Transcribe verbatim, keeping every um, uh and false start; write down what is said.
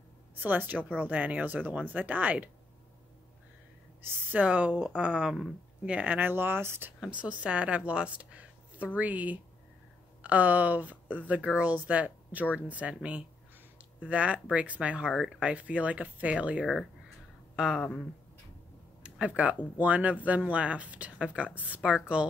Celestial Pearl Danios are the ones that died. So, um, yeah, and I lost, I'm so sad, I've lost three of the girls that Jordan sent me. That breaks my heart. I feel like a failure. Um, I've got one of them left. I've got Sparkle.